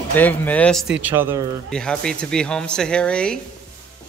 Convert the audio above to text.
They've missed each other. Be happy to be home, Sahari?